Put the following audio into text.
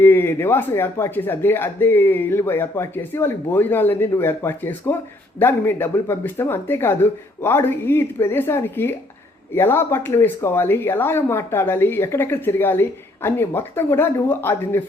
నివాసం ఏర్పాటు చేసి అద్దె ఇల్లు ఏర్పాటు చేసి వాళ్ళకి భోజనాలన్నీ నువ్వు ఏర్పాటు చేసుకో, దానికి మేము డబ్బులు పంపిస్తాము. అంతేకాదు వాడు ఈ ప్రదేశానికి ఎలా బట్టలు వేసుకోవాలి, ఎలాగ మాట్లాడాలి, ఎక్కడెక్కడ తిరగాలి అన్ని మొత్తం కూడా నువ్వు అది.